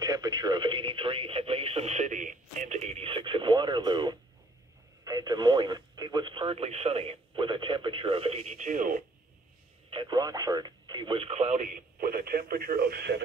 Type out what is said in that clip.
Temperature of 83 at Mason City and 86 at Waterloo. At Des Moines, it was partly sunny, with a temperature of 82. At Rockford, it was cloudy, with a temperature of